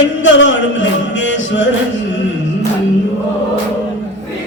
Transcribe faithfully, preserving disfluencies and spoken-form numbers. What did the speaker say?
ലങ്ക വാഴും ലിംഗേശ്വരൻ.